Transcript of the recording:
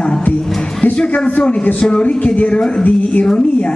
Le sue canzoni, che sono ricche di ironia.